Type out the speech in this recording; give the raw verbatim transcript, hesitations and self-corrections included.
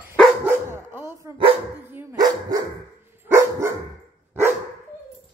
Yeah, all from pet to human.